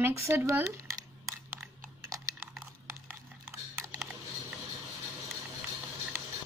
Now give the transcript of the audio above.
Mix it well.